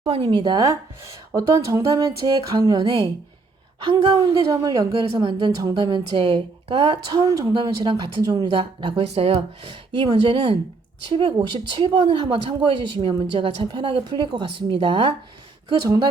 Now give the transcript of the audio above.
번입니다. 어떤 정다면체의 각면에 한가운데 점을 연결해서 만든 정다면체가 처음 정다면체랑 같은 종류다 라고 했어요. 이 문제는 757번을 한번 참고해 주시면 문제가 참 편하게 풀릴 것 같습니다. 그 정답.